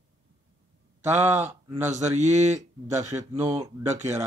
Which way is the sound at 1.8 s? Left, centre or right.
Right.